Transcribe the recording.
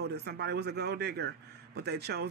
Somebody was a gold digger, but they chose.